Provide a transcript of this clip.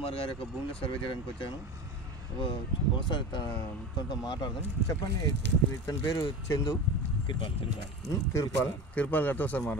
కుమార్ గారి యొక్క భూమిలో సర్వే చేయడానికి వచ్చాను. ఒకసారి తనతో మాట్లాడదాం. చెప్పండి, ఇతని పేరు చందు తిరుపాల్ గారితో ఒకసారి మాట్లాడదాం.